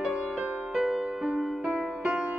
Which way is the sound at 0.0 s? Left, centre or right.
Centre.